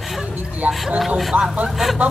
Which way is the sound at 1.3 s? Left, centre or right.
Right.